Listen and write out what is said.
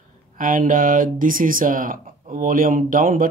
And this is volume down button.